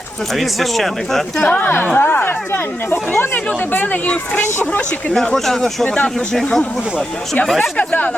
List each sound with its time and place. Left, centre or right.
0.3 s speech: centre
1.4 s a woman's voice: left
5.1 s speech: centre
7.8 s a woman's voice: left